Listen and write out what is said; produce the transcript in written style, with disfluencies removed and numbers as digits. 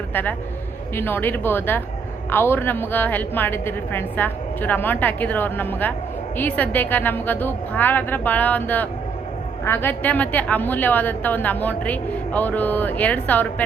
ಇರ್ತಾರೆ, ನೀವು ನೋಡಿರ್ಬೋದ. ಅವ್ರು ನಮ್ಗೆ ಹೆಲ್ಪ್ ಮಾಡಿದ್ರಿ ಫ್ರೆಂಡ್ಸ. ಚೂರು ಅಮೌಂಟ್ ಹಾಕಿದ್ರು ಅವ್ರು ನಮ್ಗೆ. ಈ ಸದ್ಯಕ್ಕೆ ನಮ್ಗದು ಭಾಳ ಅಂದ್ರೆ ಭಾಳ ಒಂದು ಅಗತ್ಯ ಮತ್ತು ಅಮೂಲ್ಯವಾದಂಥ ಒಂದು ಅಮೌಂಟ್ ರೀ. ಅವರು 2000 ರೂಪಾಯಿ.